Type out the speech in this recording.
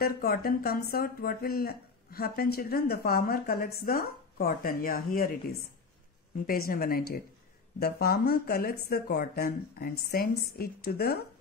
After cotton comes out, what will happen, children? The farmer collects the cotton. Yeah, here it is in page number 98. The farmer collects the cotton and sends it to the